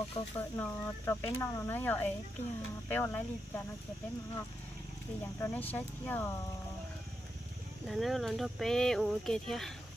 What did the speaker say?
Cô vợ nó cho bên nó nhỏ ấy thì bé ở lại đi chả nó chỉ bé mà thì dành cho nó sẽ theo. Là nó lần đó bé ok thế.